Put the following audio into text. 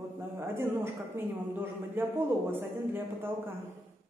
Один нож как минимум должен быть для пола у вас, один для потолка.